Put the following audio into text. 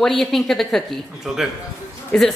What do you think of the cookie? It's so good. Is it